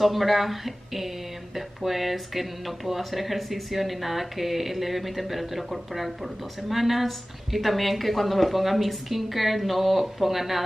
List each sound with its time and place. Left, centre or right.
0.0 s speech: centre